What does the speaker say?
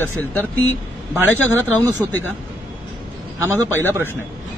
असेल तर ती भाड्याच्या घरात राहूनच होते का? हा माझा पहिला प्रश्न आहे.